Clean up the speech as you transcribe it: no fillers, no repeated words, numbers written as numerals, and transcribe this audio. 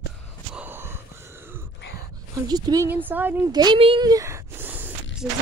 I'm used to being inside and gaming.